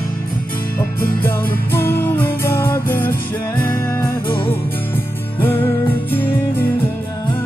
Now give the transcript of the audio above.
Up and down the boulevard, their shadows lurking in and out.